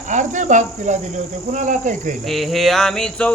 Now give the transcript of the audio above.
अर्धे भाग तिला दिले होते. कुणाला? कैकेयीला. ते हे आम्ही.